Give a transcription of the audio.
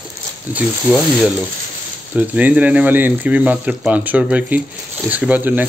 तो पूरा येलो। तो रेंज रहने वाली है इनकी भी मात्र 500 रुपये की। इसके बाद जो नेक्स्ट।